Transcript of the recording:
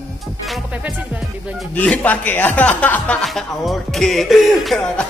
Kalau kepepet sih dibelanjain. Dipakai ya. Oke.